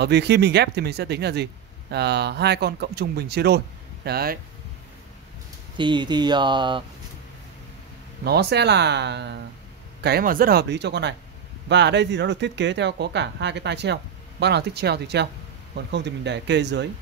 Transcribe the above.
Bởi vì khi mình ghép thì mình sẽ tính là gì? Hai con cộng trung bình chia đôi. Đấy. Thì nó sẽ là cái mà rất hợp lý cho con này. Và ở đây thì nó được thiết kế theo có cả hai cái tai treo. Bác nào thích treo thì treo, còn không thì mình để kê dưới.